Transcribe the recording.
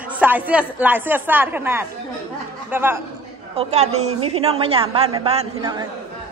ສາຍເຊື້ອ ຫຼາຍເຊື້ອຊາດຂະໜາດ ແບບວ່າໂອກາດດີ ມີພີ່ນ້ອງມາຢາມບ້ານແມ່ບ້ານ ພີ່ນ້ອງເອີຍ.